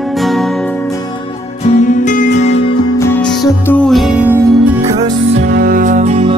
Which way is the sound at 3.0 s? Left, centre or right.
Centre.